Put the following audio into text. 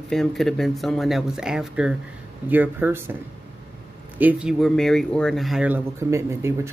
Femme could have been someone that was after your person. If you were married or in a higher level commitment, they were